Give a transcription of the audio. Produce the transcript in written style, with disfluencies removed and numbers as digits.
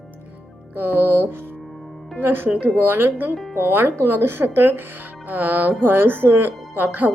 তো না, সেইটুকু। অনেকদিন পর তোমাদের সাথে ভয়েসে কথা।